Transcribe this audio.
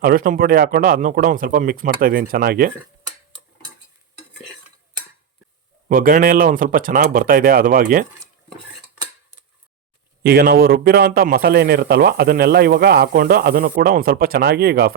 ಅರಿಶಿನ ಪುಡಿ ಹಾಕೊಂಡು ಅದನ್ನು ಕೂಡ ಒಂದು ಸ್ವಲ್ಪ ಮಿಕ್ಸ್ ಮಾಡ್ತಾ ಇದ್ದೀನಿ ಚೆನ್ನಾಗಿ. ಒಗ್ಗರಣೆ ಎಲ್ಲ ಒಂದು ಸ್ವಲ್ಪ ಚೆನ್ನಾಗಿ ಬರ್ತಾ ಇದೆ ಹದವಾಗಿ. ಈಗ ನಾವು ರುಬ್ಬಿರೋ ಅಂಥ ಮಸಾಲೆ ಏನಿರುತ್ತಲ್ವ, ಅದನ್ನೆಲ್ಲ ಇವಾಗ ಹಾಕೊಂಡು ಅದನ್ನು ಕೂಡ ಒಂದು ಸ್ವಲ್ಪ ಚೆನ್ನಾಗಿ ಈಗ.